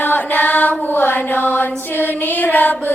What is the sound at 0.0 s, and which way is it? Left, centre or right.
Mantra, left.